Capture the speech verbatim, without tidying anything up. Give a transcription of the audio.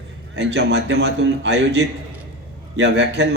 यांच्या माध्यमातून आयोजित या व्याख्यान.